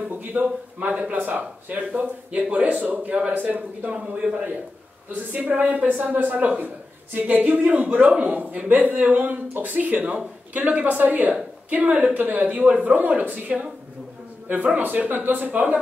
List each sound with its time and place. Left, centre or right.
0.2 s a woman's voice: right
0.8 s a man's voice: right
5.3 s a woman's voice: right